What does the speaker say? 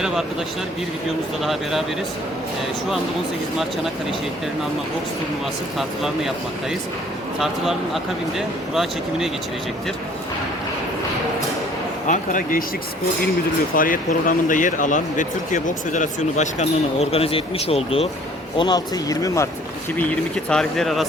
Merhaba arkadaşlar, bir videomuzda daha beraberiz. Şu anda 18 Mart Çanakkale Şehitlerini Anma Boks Turnuvası tartılarını yapmaktayız. Tartılarının akabinde kura çekimine geçilecektir. Ankara Gençlik Spor İl Müdürlüğü faaliyet programında yer alan ve Türkiye Boks Federasyonu Başkanlığı'nın organize etmiş olduğu 16-20 Mart 2022 tarihleri arasında.